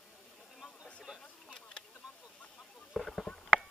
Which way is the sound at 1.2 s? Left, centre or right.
Centre.